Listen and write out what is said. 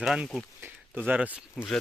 Зранку, то зараз вже.